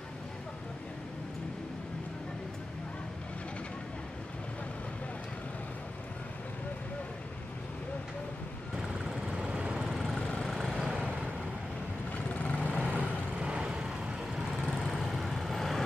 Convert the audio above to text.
(no speech)